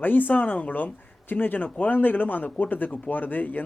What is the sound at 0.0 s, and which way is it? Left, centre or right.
Speech, left.